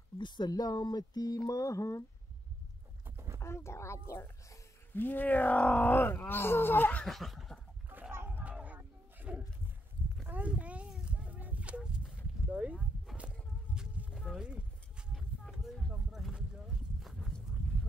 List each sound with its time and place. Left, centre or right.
0.2 s speech: left
3.3 s a child's voice: left
4.9 s speech: left
7.1 s snicker: centre
7.9 s a sound: right
12.4 s speech: centre
13.7 s a sound: centre
15.6 s a sound: centre
17.0 s horse: centre